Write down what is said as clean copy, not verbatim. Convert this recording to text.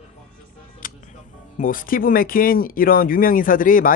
뭐 스티브 맥퀸 이런 유명 인사들이.